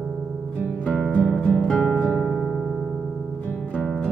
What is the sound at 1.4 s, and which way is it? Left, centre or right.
Music, centre.